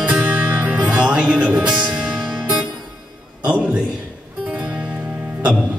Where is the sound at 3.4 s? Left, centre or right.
Centre.